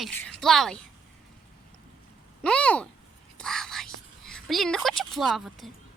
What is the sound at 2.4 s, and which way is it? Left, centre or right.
Speech, centre.